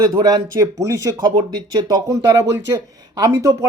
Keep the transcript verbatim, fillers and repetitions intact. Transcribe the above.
ধরে আনছে, পুলিশে খবর দিচ্ছে, তখন তারা বলছে আমি তো।